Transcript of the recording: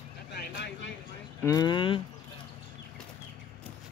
That thing nice, ain't it, man? Mm.